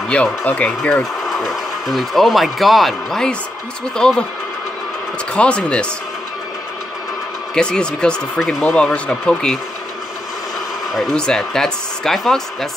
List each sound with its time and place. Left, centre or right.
0.4 s speech: centre
1.2 s speech: centre
5.3 s speech: centre
7.5 s speech: centre
8.6 s speech: centre
11.0 s speech: centre